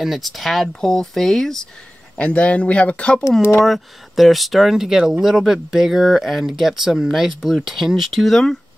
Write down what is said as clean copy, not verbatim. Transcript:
in its tadpole phase. And then we have a couple more that are starting to get a little bit bigger and get some nice blue tinge to them.